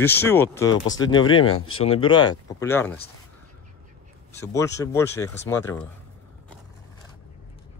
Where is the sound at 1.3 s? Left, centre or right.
Left.